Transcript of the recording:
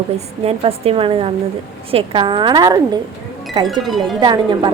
Guys, ഞാൻ first ടൈമാണ് കാണുന്നത്. പക്ഷേ കാണാറുണ്ട്, കഴിച്ചിട്ടില്ല. ഇതാണ് ഞാൻ പറഞ്ഞത്.